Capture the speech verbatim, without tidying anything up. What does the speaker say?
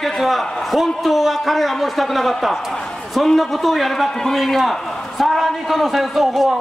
決は本当は彼らもしたくなかった。そんなことをやれば国民がさらにこの戦争法案。